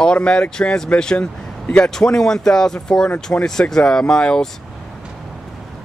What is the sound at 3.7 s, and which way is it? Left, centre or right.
Speech, centre.